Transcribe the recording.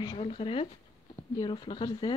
نرجعوا الغراز نديرو في الغرزات.